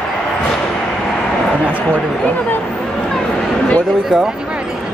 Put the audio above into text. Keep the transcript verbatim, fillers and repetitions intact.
Can I ask where do we go? Where do we go?